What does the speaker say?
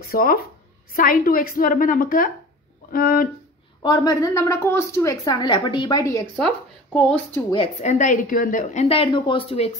Of sine 2x എന്ന് പറയുമ്പോൾ നമുക്ക് ഓർമ്മ വരുന്നത് നമ്മുടെ cos 2x ആണ് അല്ലേ? അപ്പൊ d by dx of cos 2x എന്തായിരിക്കും? എന്തായിരുന്നു cos 2x?